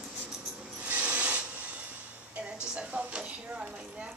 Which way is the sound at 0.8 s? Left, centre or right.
Right.